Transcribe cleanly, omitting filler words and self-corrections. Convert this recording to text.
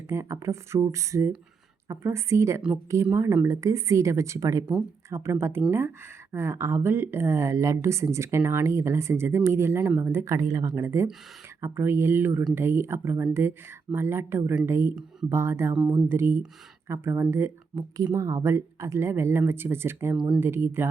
அப்புறம் ஃப்ரூட்ஸு, அப்புறம் சீடை, முக்கியமாக நம்மளுக்கு சீடை வச்சு படைப்போம். அப்புறம் பார்த்திங்கன்னா அவல் லட்டு செஞ்சுருக்கேன் நானே இதெல்லாம் செஞ்சது. மீதியெல்லாம் நம்ம வந்து கடையில் வாங்கினது. அப்புறம் எள் உருண்டை, அப்புறம் வந்து மல்லாட்டை உருண்டை, பாதாம், முந்திரி, அப்புறம் வந்து முக்கியமாக அவல், அதில் வெல்லம் வச்சு வச்சுருக்கேன். முந்திரி,